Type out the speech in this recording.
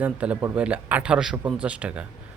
যান তাহলে পড়বে হলে 1850 টাকা।